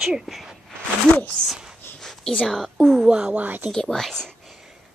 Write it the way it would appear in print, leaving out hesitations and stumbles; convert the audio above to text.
Sure. This is a ooh wah wah, I think it was.